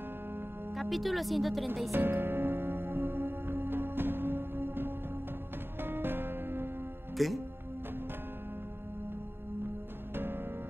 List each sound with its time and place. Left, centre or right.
0.7 s speech: centre
1.9 s music: right
7.2 s music: centre
10.1 s music: right